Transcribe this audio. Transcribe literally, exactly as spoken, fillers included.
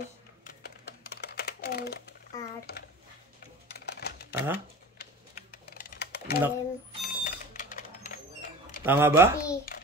A R Ha? Nak- M Tama ba? P.